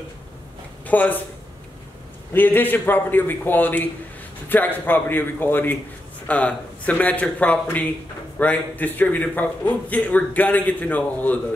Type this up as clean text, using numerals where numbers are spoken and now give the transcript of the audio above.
Plus the addition property of equality, subtraction property of equality, symmetric property, right? Distributive property. We're gonna get to know all of those.